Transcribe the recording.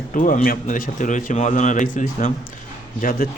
আমি আপনাদের সাথে রয়েছে মাওলানা রাইসুল ইসলাম। যাদের।